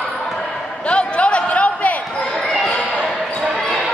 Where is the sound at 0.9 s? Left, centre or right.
Left.